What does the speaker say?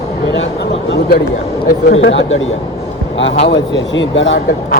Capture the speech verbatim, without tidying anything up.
ઉદડિયા, એ sorry, Radadiya. આ હાવજ છે, સિંહ દડાટ.